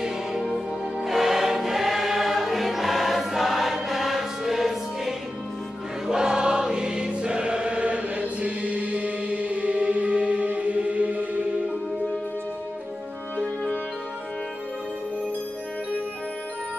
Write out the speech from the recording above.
And hail him as thy matchless King through all eternity.